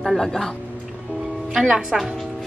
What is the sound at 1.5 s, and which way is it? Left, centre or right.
Speech, centre.